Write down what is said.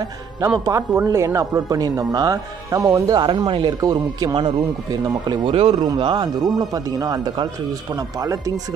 நம்ம பார்ட் 1ல் என்ன அப்லோட் பண்ணியிருந்தோம்னா, நம்ம வந்து அரண்மனையில் இருக்க ஒரு முக்கியமான ரூமுக்கு போயிருந்தோம் மக்களே. ஒரே ஒரு ரூம் தான். அந்த ரூமில் பார்த்தீங்கன்னா அந்த காலத்தில் யூஸ் பண்ண பல திங்ஸ்.